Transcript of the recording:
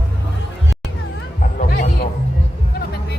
พัดลมพัดลม ก็เราเป็น